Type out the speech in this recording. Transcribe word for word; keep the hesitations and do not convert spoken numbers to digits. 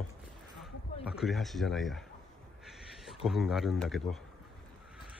あ、呉橋じゃないや、古墳があるんだけど。